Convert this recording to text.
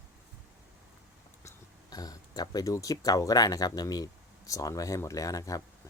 กลับไปดูคลิปเก่าก็ได้นะครับนะมีสอนไว้ให้หมดแล้วนะครับ